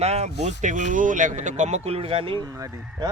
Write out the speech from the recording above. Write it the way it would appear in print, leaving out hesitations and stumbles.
బూజు తెగులు లేకపోతే కొమ్మ కుళ్ళుడు కానీ అది.